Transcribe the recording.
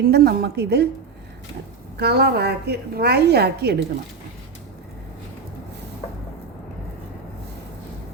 വീണ്ടും നമുക്കിത് കളറാക്കി ഡ്രൈ ആക്കി എടുക്കണം.